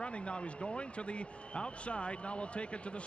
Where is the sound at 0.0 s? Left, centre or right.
Left.